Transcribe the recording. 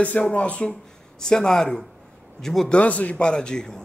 Esse é o nosso cenário de mudança de paradigma.